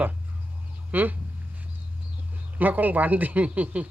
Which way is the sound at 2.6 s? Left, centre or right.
Right.